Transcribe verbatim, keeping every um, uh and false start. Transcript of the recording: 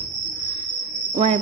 Why.